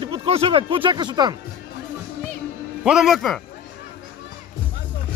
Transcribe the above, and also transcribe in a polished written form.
Под коша, бе, какво чакаш оттам? Какво да млъкна?